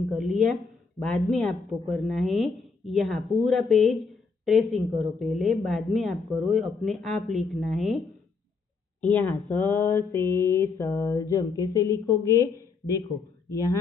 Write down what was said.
कर लिया, बाद में आपको करना है यहाँ पूरा पेज ट्रेसिंग करो पहले, बाद में आप करो, अपने आप लिखना है। यहाँ स से सलजम कैसे लिखोगे, देखो यहाँ।